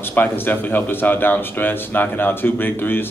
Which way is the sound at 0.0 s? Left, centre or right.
Left.